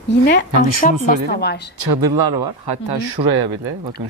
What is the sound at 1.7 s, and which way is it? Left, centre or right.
Speech, right.